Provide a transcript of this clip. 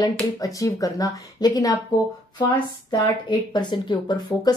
Trip achieve करना, लेकिन आपको फास्ट स्टार्ट 8% के ऊपर फोकस।